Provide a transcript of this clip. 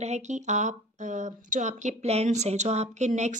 है कि आप जो आपके प्लान्स हैं, जो आपके नेक्स्ट।